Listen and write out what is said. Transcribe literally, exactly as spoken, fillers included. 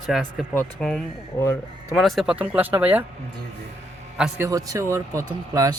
আজকে প্রথম ওর, তোমার আজকে প্রথম ক্লাস না ভাইয়া? জি জি। আজকে হচ্ছে ওর প্রথম ক্লাস।